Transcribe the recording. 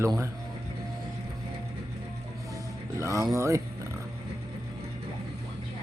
Ha. Lango eh.